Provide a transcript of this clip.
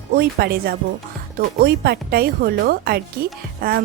ওই পারে যাব। তো ওই পারটাই হলো আর কি।